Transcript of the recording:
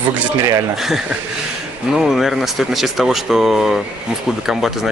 Выглядит нереально. Ну, наверное, стоит начать с того, что мы в клубе «Комбат»